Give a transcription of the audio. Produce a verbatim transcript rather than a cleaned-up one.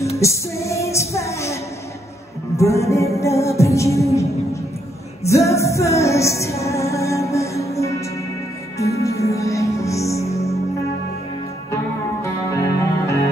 A strange fire burning up in you. The first time I looked in your eyes.